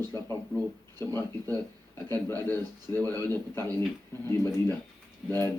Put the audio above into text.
Jemaah kita akan berada selewat-lewatnya petang ini di Madinah. Dan